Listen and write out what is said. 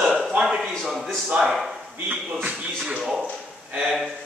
The quantities on this side, B equals B0 and